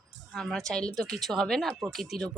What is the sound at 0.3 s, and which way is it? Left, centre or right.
Speech, centre.